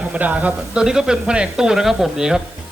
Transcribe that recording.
ธรรมดาครับ ตัวนี้ก็เป็นแผนกตู้นะครับผมนี่ครับ